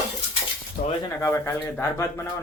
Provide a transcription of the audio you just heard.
તો હવે છે ને કે હવે કાલે દાળ ભાત બનાવવાના.